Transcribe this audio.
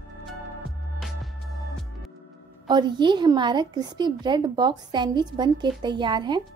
और ये हमारा crispy bread box sandwich बन के तैयार है।